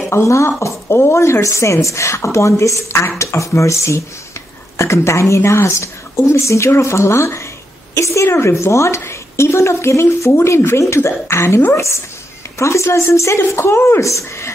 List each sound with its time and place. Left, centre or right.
0.1 s a woman's voice: left